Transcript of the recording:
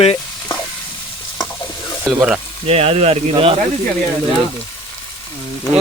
போடுறா. ஏய், அதுவா இருக்குது.